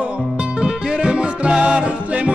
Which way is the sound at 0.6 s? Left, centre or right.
Centre.